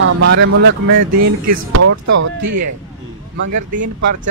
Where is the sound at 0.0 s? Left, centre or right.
Right.